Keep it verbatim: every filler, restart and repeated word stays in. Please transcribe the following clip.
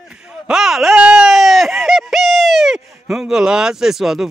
Valeu! Um golaço, pessoal, do